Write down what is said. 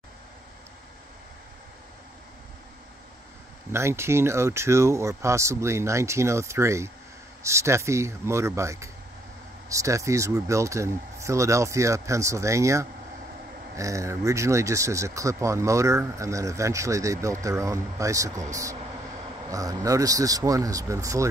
1902 or possibly 1903 Steffee motorbike. Steffees were built in Philadelphia, Pennsylvania, and originally just as a clip-on motor, and then eventually they built their own bicycles. Notice this one has been fully